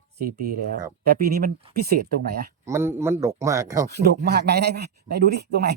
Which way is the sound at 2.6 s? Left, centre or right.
Centre.